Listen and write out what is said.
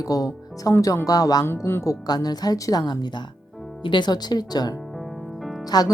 성전과 왕궁 곳간을 탈취당합니다. 1에서 7절. 작은